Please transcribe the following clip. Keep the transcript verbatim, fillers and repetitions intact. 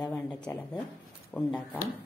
വേണ്ട വെച്ചാൽ അത് ഉണ്ടാക്കാം.